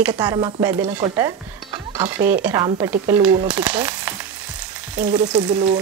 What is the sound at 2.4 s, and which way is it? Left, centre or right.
Speech, centre.